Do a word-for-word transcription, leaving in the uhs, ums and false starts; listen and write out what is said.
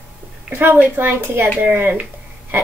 They're probably playing together and